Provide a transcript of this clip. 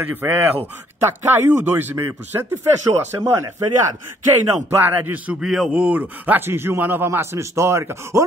De ferro, caiu 2,5% e fechou a semana, é feriado. Quem não para de subir é o ouro, atingiu uma nova máxima histórica. O